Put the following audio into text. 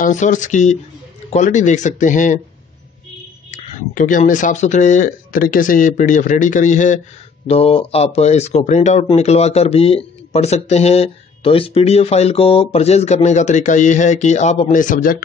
Answers की quality देख सकते हैं, क्योंकि हमने साफ़ सुथरे तरीके से ये PDF ready करी है। तो आप इसको प्रिंट आउट निकलवा कर भी पढ़ सकते हैं। तो इस PDF file को परचेज़ करने का तरीका ये है कि आप अपने सब्जेक्ट।